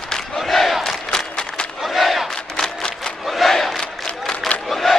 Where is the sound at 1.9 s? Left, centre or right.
Centre.